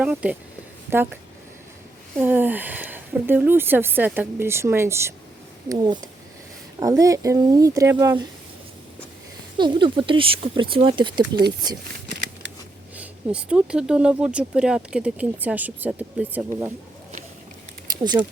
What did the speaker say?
Так, продивлюся все так більш-менш. От. Але мені треба, ну, буду потрішку працювати в теплиці. Ось тут донаводжу порядки до кінця, щоб ця теплиця була вже.